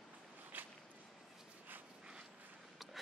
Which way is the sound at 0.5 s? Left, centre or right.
Right.